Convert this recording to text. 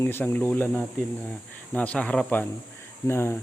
Isang lola natin na nasa harapan na.